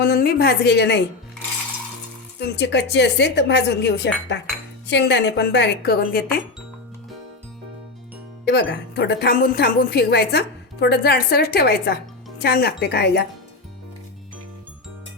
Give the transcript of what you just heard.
म्हणून मी भाजलेले नाही. तुमचे कच्चे असेल तर भाजून घेऊ शकता. शेंगदाणे पण बारीक करून घेते. हे बघा, थोडं थांबून थांबून फिरवायचं, थोडं जाडसरच ठेवायचा, छान लागते खायला.